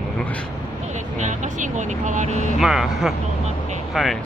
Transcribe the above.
思います。そうですね、赤信号に変わるまあのを待って。はい。